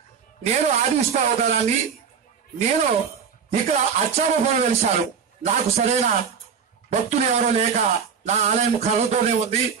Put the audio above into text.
నేను ఆదివిష్ణు అవతారాన్ని, నేను ఇక్కడ అర్చారూపంలో వెలిశాను. నాకు సరైన భక్తులు ఎవరో లేక నా ఆలయం కర్రతోనే ఉంది.